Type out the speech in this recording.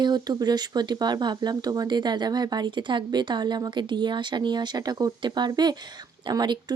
যেহেতু বৃহস্পতিবার, ভাবলাম তোমাদের দাদাভাই বাড়িতে থাকবে, তাহলে আমাকে দিয়ে আসা নিয়ে আসাটা করতে পারবে, আমার একটু।